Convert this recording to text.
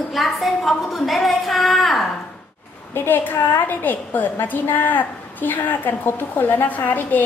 ลากเส้นพร้อมครูตุ่นได้เลยค่ะ เด็กๆ คะ เด็กๆ เปิดมาที่หน้าที่ 5 กันครบทุกคนแล้วนะคะ เด็